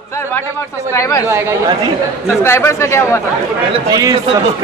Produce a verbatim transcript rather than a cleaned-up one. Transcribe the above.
Sir, what about subscribers? Subscribers का क्या हुआ सर? जी।